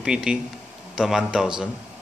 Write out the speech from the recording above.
PT 1000.